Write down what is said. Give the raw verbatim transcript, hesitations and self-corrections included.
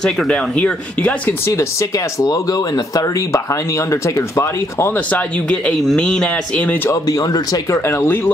Undertaker down here. You guys can see the sick-ass logo and the thirty behind the Undertaker's body. On the side, you get a mean-ass image of the Undertaker, an Elite